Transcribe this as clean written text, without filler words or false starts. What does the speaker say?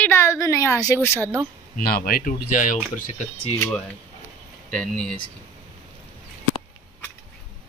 डाल दो ना, यहाँ से घुसा दो। ना भाई, टूट जाए, ऊपर से कच्ची वो है, टहनी है इसकी।